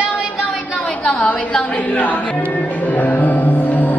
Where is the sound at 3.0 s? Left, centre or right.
Left.